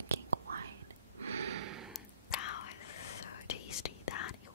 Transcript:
Drinking wine. That was so tasty that it